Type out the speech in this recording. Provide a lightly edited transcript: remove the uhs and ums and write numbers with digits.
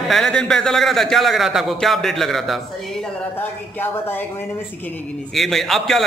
पहले दिन पे ऐसा लग रहा था, क्या लग रहा था आपको, क्या अपडेट लग रहा था? सर यही लग रहा था कि क्या पता एक महीने में सीखेंगे कि नहीं। ये भाई अब क्या लग